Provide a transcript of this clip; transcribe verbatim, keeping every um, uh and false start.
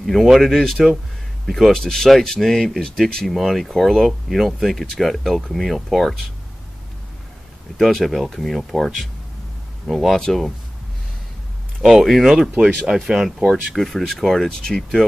You know what it is, too? Because the site's name is Dixie Monte Carlo, you don't think it's got El Camino parts. It does have El Camino parts. Well, lots of them. Oh, in another place I found parts good for this car that's cheap too.